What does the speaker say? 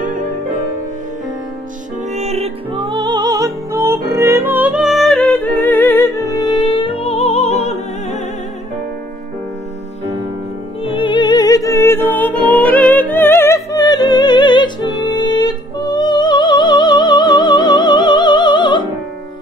Cercando primavere di viole, nidi d'amore, di felicità.